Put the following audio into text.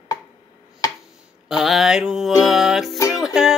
I'd walk through hell.